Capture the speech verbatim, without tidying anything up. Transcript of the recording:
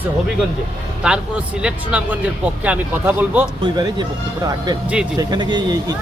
হবিগঞ্জে, তারপর সিলেট সুনামগঞ্জের পক্ষে আমি কথা বলবো। রবিবারে যে বক্তব্যটা রাখবেন, জি, জি। সেখানে কি এই